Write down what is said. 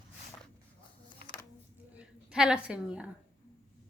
Thalassaemia.